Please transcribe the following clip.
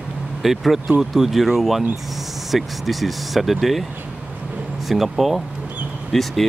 April 2, 2016, this is Saturday, Singapore. This